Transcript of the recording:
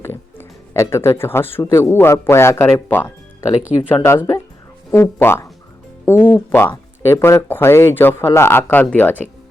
একটাতে হচ্ছে হস্যুতে উ আর পয় আকারে পা, তাহলে কি উচ্চারণটা আসবে? উপা, উপা। এরপরে ক্ষয়ে জফলা আকার দেওয়া আছে।